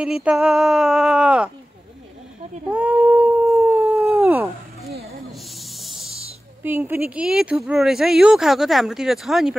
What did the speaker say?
त। पिङ पनि के थुप्रो रहेछ। यो खालको त हाम्रोतिर छ नि।